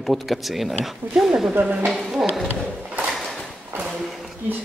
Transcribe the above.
Putket siinä. Ja Mut jännä, kun tällainen.